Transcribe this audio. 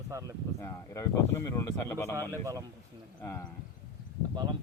సార్లు పోసింది. 20 కోతలు మీరు 2 సార్లు బలం సార్లే బలం పోసింది. బలం.